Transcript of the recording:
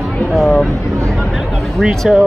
Retail.